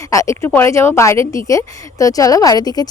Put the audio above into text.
একটু পরে যাব বাইরের দিকে, তো চলো বাইরের দিকে।